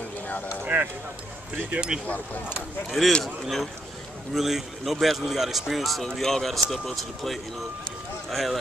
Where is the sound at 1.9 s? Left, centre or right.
Centre.